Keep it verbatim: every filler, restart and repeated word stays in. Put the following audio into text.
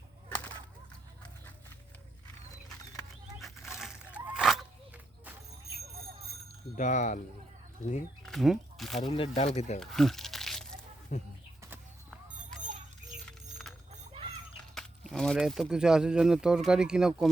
ডাল হুম ভারুলের ডাল খেতে হবে। আমার এত কিছু আসার জন্য তরকারি কিনা কম।